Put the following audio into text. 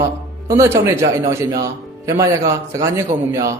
36နှစ်ကြာအိမ်ထောင်ရှင်များရမရခစကားညှစ်ခုံမှုများ။